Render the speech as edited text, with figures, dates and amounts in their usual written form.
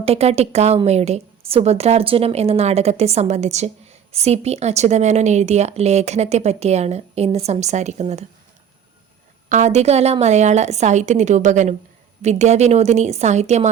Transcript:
കോട്ടേക്കാട്ട് ഇക്കാവുമ്മയുടെ സുഭദ്രാർജുനം എന്ന നാടകത്തെ സംബന്ധിച്ച് CP Achutha Menon എഴുതിയ ലേഖനത്തെ പറ്റിയാണ് ഇന്ന് സംസാരിക്കുന്നത്. ആദ്യകാല മലയാള സാഹിത്യ നിരൂപകനും വിദ്യാവിനോദിനി സാഹിത്യ.